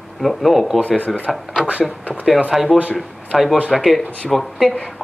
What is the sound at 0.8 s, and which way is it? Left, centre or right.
Speech, left.